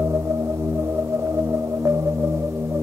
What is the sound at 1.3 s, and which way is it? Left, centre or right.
Music, right.